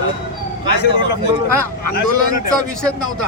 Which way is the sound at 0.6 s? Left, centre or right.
Centre.